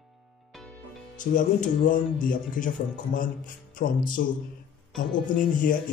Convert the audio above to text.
So we are going to run the application from command prompt. So I'm opening here.